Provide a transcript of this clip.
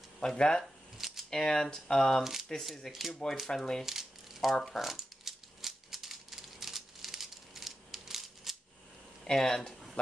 Like that. And this is a cuboid friendly RPerm. And